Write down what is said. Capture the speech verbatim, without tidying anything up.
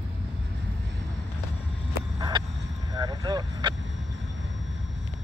That'll do it.